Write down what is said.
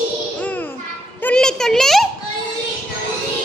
துள்ளி துள்ளி.